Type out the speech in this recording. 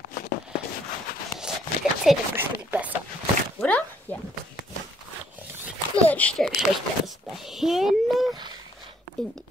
Jetzt seht ihr bestimmt besser, oder? Ja. Dann stelle ich euch das dahin. In die